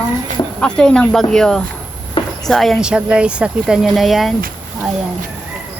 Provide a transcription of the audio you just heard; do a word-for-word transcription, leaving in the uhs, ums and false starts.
After ng bagyo. So ayan siya guys, nakita nyo na yan. Ayan.